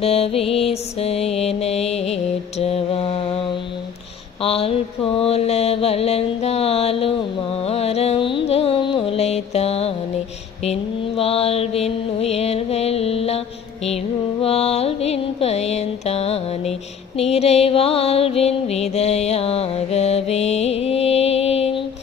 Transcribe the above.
வீசு என ஏற்றவாம். ஆள் போல வளர்ந்தாலும் ஆரம்பம் முளைத்தானே, பின் வாழ்வின் உயர்வெல்லாம் இவ்வாழ்வின் பயன்தானே, நிறைவாழ்வின் விதையாகவே.